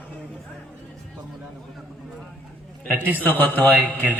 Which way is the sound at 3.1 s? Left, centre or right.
Left.